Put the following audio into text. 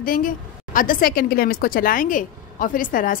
देंगे और 10 सेकंड के लिए हम इसको चलाएंगे और फिर इस तरह से।